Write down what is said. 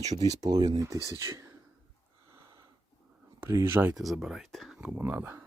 2500. Приїжджайте, забирайте, кому надо.